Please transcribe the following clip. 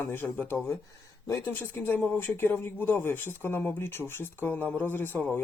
Żelbetowy. No i tym wszystkim zajmował się kierownik budowy. Wszystko nam obliczył, wszystko nam rozrysował.